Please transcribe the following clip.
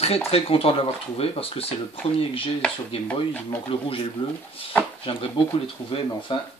Très très content de l'avoir trouvé parce que c'est le premier que j'ai sur Game Boy. Il manque le rouge et le bleu. J'aimerais beaucoup les trouver, mais enfin,